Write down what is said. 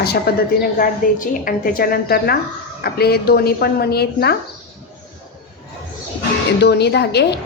अशा पद्धतीने गाठ द्यायची आणि त्याच्यानंतर ना आपले हे दोन्ही पण मणी आहेत ना, दोन्ही धागे.